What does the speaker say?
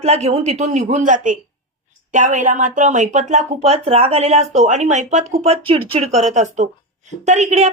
घेऊन तिथून निघून जाते. त्यावेळेला मात्र महिपतला खूपच राग आलेला असतो आणि महिपत खूपच चिडचिड करत असतो. तर इकडे.